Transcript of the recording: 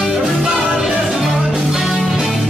Everybody, let's rock.